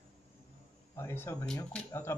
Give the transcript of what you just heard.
Ó, esse é o brinco, é o trabalho.